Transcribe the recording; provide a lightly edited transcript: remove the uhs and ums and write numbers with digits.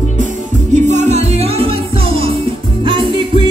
He family always sour, and the queen.